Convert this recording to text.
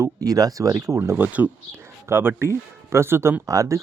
ఈ రాశి వారికి ఉండవచ్చు. కాబట్టి ప్రస్తుతం ఆర్థిక